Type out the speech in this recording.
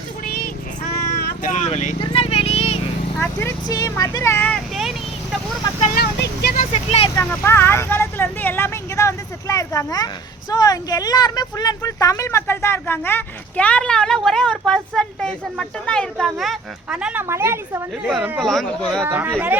தூத்துக்குடி, அப்புறம் திருநெல்வேலி, திருச்சி, மதுரை, தேனி, இந்த ஊர் மக்கள்லாம் வந்து இங்கே தான் செட்டில் ஆயிருக்காங்கப்பா. ஆதி காலத்துல இருந்து எல்லாமே இங்கே தான் வந்து செட்டில் ஆயிருக்காங்க. ஸோ இங்கே எல்லாருமே full and full Tamil மக்கள் தான் இருக்காங்க. கேரளாவில் ஒரே ஒரு பர்சன்டேஜ் மட்டும்தான் இருக்காங்க. அதனால நான் மலையாளிஸை வந்து ரொம்ப லாங் போற தம்பி. நிறைய.